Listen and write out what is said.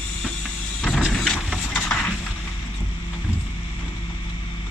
(no speech)